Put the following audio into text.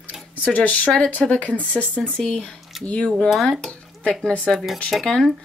So just shred it to the consistency you want, thickness of your chicken.